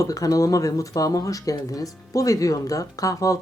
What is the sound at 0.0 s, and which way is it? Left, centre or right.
Speech, left.